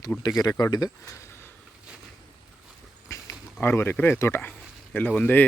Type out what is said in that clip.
ಗುಂಟೆಗೆ record ಇದೆ. 6.5 ಎಕರೆ ತೋಟ ಎಲ್ಲ ಒಂದೇ.